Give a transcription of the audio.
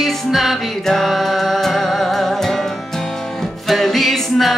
Navidad. Feliz.